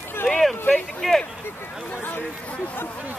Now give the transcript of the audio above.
Liam, take the kick.